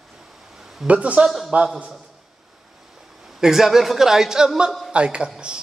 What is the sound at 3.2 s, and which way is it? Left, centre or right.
A man's voice, centre.